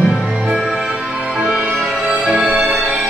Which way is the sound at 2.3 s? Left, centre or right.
Right.